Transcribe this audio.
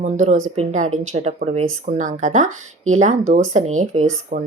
ముందు రోజు పిండి ఆడించేటప్పుడు వేసుకున్నాం కదా, ఇలా దోశని వేసుకోండి.